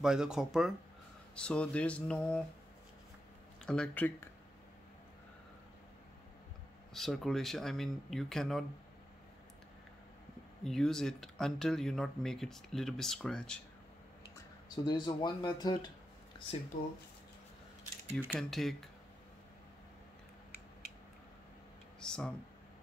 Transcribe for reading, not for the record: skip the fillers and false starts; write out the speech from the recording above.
By the copper, so there is no electric circulation. I mean, you cannot use it until you not make it a little bit scratch. So there is a one method, simple. You can take some.